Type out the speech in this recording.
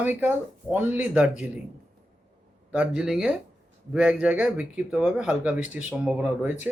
আগামীকাল অনলি দার্জিলিংয়ে দু এক জায়গায় বিক্ষিপ্তভাবে হালকা বৃষ্টির সম্ভাবনা রয়েছে।